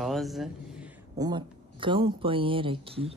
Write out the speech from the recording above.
Rosa, uma campanheira aqui.